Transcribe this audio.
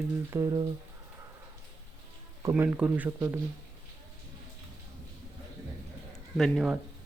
तर कमेंट करू शकता तुम्ही. धन्यवाद.